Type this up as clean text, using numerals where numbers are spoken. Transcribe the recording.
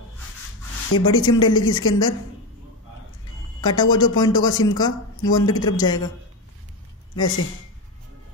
ये बड़ी सिम डलेगी इसके अंदर, कटा हुआ जो पॉइंट होगा सिम का वो अंदर की तरफ जाएगा ऐसे।